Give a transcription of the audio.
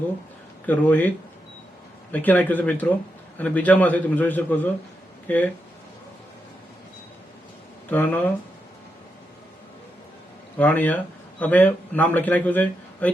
કે રોહિત લખી નાખ્યું છે મિત્રો. અને બીજામાં છે તમે જોઈ શકો છો કે ધન વાણિયા, અમે નામ લખી નાખ્યું છે.